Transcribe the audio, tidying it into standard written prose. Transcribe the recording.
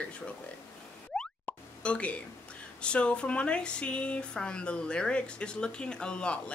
Real quick. Okay, so from what I see from the lyrics, it's looking a lot